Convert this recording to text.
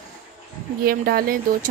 ये हम डालें 2।